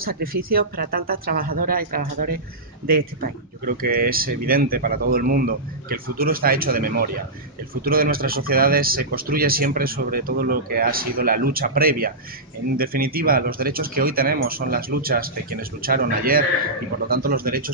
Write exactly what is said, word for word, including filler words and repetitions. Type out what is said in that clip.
Sacrificios para tantas trabajadoras y trabajadores de este país. Yo creo que es evidente para todo el mundo que el futuro está hecho de memoria. El futuro de nuestras sociedades se construye siempre sobre todo lo que ha sido la lucha previa. En definitiva, los derechos que hoy tenemos son las luchas de quienes lucharon ayer y, por lo tanto, los derechos